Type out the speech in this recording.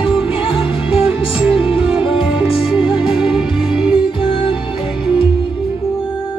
有命，人生若无情，你敢会记我？